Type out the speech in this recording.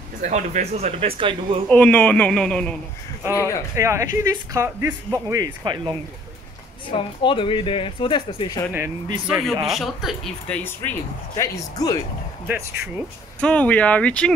It's like how the Vezels are the best car in the world. Oh no, no, no, no, no, no. Yeah, actually this walkway is quite long. It's from all the way there. So that's the station and this is where we So you'll be are. sheltered if there is rain. That is good. That's true. So we are reaching